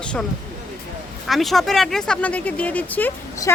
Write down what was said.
আমি শপের অ্যাড্রেস আপনাদেরকে দিয়ে দিচ্ছি।